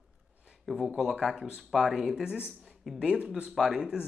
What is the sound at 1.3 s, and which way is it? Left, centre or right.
Speech, centre.